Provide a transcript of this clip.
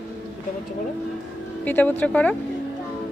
পিতা পুত্র করো। পিতা পুত্র করো।